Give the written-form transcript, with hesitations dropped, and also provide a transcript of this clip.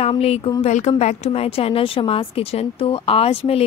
अस्सलाम, welcome back to my channel Shama's kitchen. तो आज मैं